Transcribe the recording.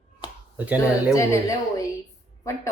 તો જેને લેવું હોય. જેને લેવું હોય ઈ.